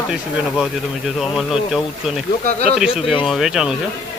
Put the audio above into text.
30 રૂપિયાનો ભાવ છે. તમે જોશો, અમાલનો 1431 રૂપિયામાં વેચાણું છે.